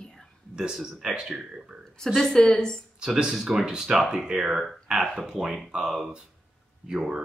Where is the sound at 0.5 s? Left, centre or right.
Centre.